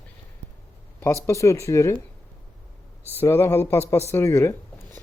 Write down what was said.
Paspas ölçüleri sıradan halı paspaslara göre.